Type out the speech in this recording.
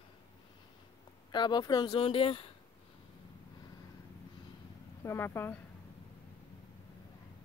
Both of them zoomed in. Where my phone?